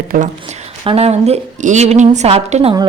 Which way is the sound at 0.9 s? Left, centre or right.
Right.